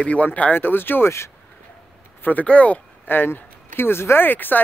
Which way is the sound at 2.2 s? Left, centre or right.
Left.